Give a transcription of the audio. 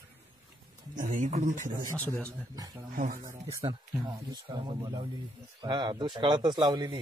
अरे इकडून फिरव. असू दे, असू दे. दिसतं ना. हा, दुष्काळातच लावलेली.